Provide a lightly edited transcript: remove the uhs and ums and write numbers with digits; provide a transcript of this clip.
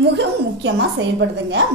மிகவும் முக்கியமாக செயல்படுதுங்க.